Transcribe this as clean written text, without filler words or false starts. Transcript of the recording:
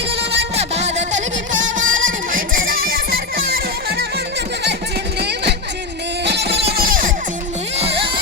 వంట బాధ తొలగిపోవాలని మంచి సర్కారు మన ముందుకు వచ్చింది, వచ్చింది, వచ్చింది.